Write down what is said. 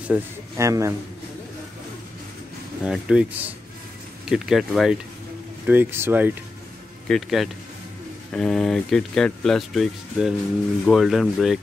MM, Twix, Kit Kat white, Twix white, Kit Kat, Kit Kat plus Twix, then Golden Break.